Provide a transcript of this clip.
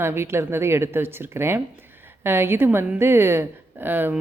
வீட்டில் இருந்ததை எடுத்து வச்சுருக்கிறேன். இது வந்து.